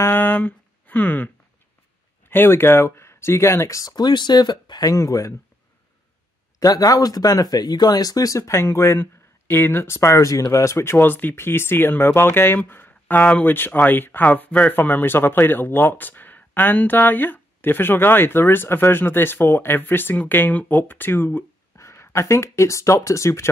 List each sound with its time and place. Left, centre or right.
0.0 s speech: left
3.9 s speech: left
4.9 s speech: left
6.6 s speech: left
21.7 s speech: left